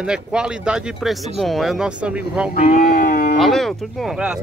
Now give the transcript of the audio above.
É qualidade e preço bom. É o nosso amigo Valmir. Valeu, tudo bom. Um abraço.